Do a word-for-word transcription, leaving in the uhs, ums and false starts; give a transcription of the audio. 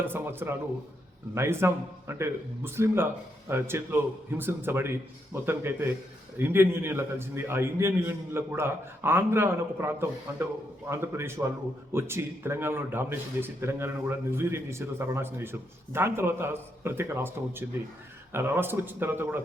సంవత్సరాలు నైజాం అంటే ముస్లింల ఆ, చేతిలో హింసించబడి మొత్తానికైతే ఇండియన్ యూనియన్లో కలిసింది. ఆ ఇండియన్ యూనియన్లో కూడా ఆంధ్ర అనే ఒక ప్రాంతం, అంటే ఆంధ్రప్రదేశ్ వాళ్ళు వచ్చి తెలంగాణలో డామినేషన్ చేసి తెలంగాణను కూడా నిర్వీర్యం చేసారు, సర్వనాశనం చేశారు. దాని తర్వాత ప్రత్యేక రాష్ట్రం వచ్చింది. ఆ రాష్ట్రం వచ్చిన తర్వాత కూడా.